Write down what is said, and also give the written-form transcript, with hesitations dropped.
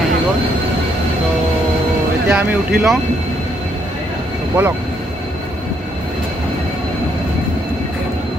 আহি গ'ল। তো এতিয়া আমি উঠি লওঁ, ব'লক।